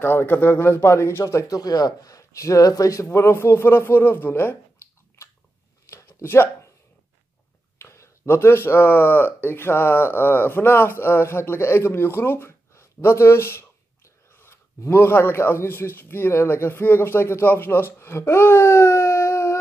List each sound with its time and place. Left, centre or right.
0.0 s speech: left
1.3 s speech: left
5.9 s a sound: left
7.8 s speech: left